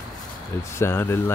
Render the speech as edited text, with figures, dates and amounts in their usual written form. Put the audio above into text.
It sounded like.